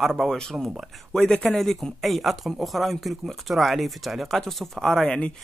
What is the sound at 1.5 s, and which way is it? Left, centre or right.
Speech, centre.